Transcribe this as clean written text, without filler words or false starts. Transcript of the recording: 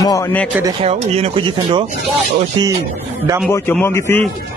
Moo nekk di xew, yéen a ko gisandoo. Aussi Dame Mbodj moo ngi fii.